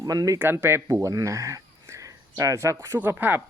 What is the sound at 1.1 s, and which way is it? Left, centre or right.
Speech, right.